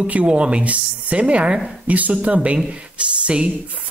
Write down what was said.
Que o homem semear, isso também